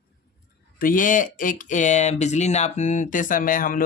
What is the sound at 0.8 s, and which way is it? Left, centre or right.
Speech, left.